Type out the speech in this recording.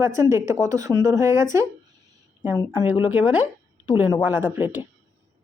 পাচ্ছেন দেখতে কত সুন্দর হয়ে গেছে। আমি এগুলোকে এবারে তুলে নেবো আলাদা প্লেটে।